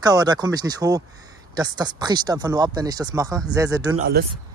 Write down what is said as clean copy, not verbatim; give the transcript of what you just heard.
Aber da komme ich nicht hoch. Das bricht einfach nur ab, wenn ich das mache. Sehr, sehr dünn alles.